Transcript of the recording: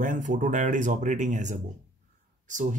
When photodiode is operating as above. So